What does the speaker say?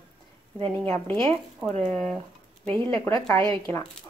இதை நீங்கள் அப்படியே ஒரு வெயிலில் கூட காய வைக்கலாம்.